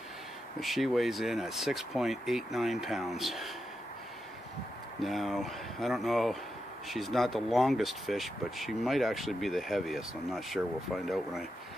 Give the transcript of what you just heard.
She weighs in at 6.89 pounds. Now, I don't know, she's not the longest fish, but she might actually be the heaviest. I'm not sure. We'll find out when I